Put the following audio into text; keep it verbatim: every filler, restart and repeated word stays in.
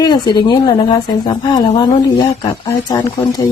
ก็สิได้ยินแล้วนะคะเสียงสัมภาษณ์ระหว่างนนทิยากับอาจารย์คนช